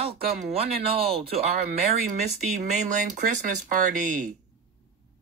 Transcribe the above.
Welcome one and all to our Merry Misty Mainland Christmas party.